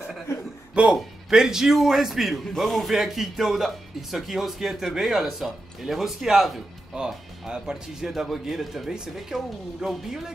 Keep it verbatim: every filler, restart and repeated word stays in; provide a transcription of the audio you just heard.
Bom, perdi o respiro. Vamos ver aqui então. Da... Isso aqui rosqueia também, olha só. Ele é rosqueável. Ó, a partezinha da mangueira também. Você vê que é um rombinho legal.